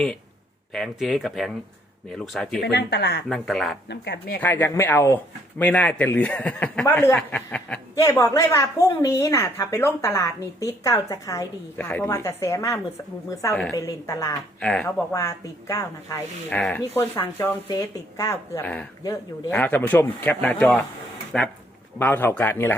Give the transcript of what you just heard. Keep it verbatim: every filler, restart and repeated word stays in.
แผงเจ๊กับแผงเนี่ยลูกสาวเจ๊ ไปนั่งตลาด นั่งตลาด น้ำกัดแม่ ถ้ายังไม่เอาไม่น่าจะเหลือ บ่เหลือ เจ๊บอกเลยว่าพรุ่งนี้น่ะ ถ้าไปลงตลาดนี่ติดเก้าจะขายดี จะขายดี ค่ะเพราะว่ากระแสมากมือมือเศร้านี่ อ่า ไปเล่นตลาด อ่า เขาบอกว่าติดเก้านะขายดี อ่า มีคนสั่งจองเจ๊ติดเก้าเกือบ อ่า เยอะอยู่เด้ เอาท่านผู้ชมแคปหน้าจอนะครับบ้าวเท่ากะนี่แหละ